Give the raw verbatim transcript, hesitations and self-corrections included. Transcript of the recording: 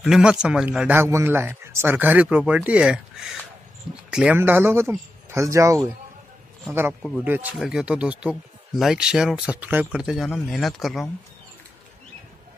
अपनी मत समझना, डाक बंगला है, सरकारी प्रॉपर्टी है, क्लेम डालोगे तो फंस जाओगे। अगर आपको वीडियो अच्छी लगी हो तो दोस्तों लाइक शेयर और सब्सक्राइब करते जाना, मेहनत कर रहा हूँ।